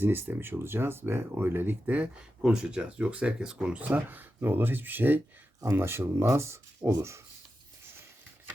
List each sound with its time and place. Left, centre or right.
0.0 s speech: right
2.0 s speech: centre; by 7.2 s right